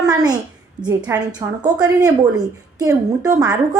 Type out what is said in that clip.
માને. જેઠાણી છણકો કરીને બોલી કે હું તો મારું.